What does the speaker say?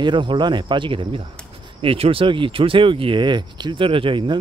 이런 혼란에 빠지게 됩니다. 이 줄 세우기에 길들여져 있는.